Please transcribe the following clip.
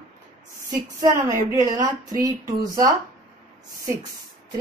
6 நம்ம எப்படி எழுதலாம்? 3 2s are 6.